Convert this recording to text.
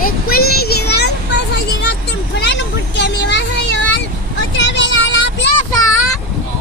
Escuela llegar, vas a llegar temprano porque me vas a llevar otra vez a la plaza.